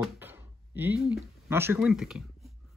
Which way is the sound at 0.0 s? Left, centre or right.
Centre.